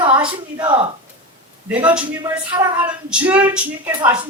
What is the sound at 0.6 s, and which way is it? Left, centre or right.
Speech, centre.